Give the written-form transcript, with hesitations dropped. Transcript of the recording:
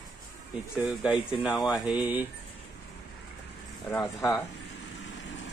हिचं गाईचं नाव आहे राधा.